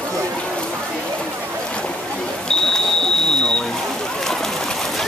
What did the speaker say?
Come on, Ollie.